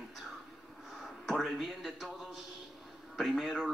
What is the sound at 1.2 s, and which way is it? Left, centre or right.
Speech, centre.